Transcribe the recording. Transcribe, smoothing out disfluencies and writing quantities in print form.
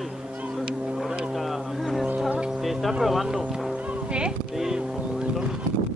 Ahora te está probando. ¿Sí? Sí, entonces.